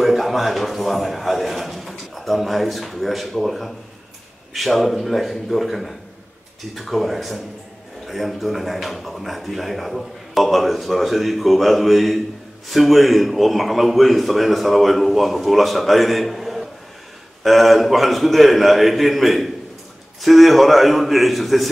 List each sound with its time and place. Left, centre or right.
0.0 s a man's voice: centre